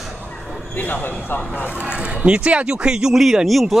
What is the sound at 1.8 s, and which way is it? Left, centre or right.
Speech, centre.